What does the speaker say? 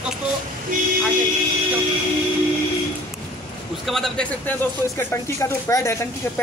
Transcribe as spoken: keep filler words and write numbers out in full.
दोस्तों आगे उसके बाद आप देख सकते हैं दोस्तों इसका टंकी का जो पैड है, टंकी के पैड।